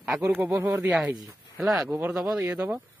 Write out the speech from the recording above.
ଆଗରୁ ଗୋବର ଫୋବର ଦିଆ ହେଇଛି, ହେଲା। ଗୋବର ଦବ, ଇଏ ଦବ।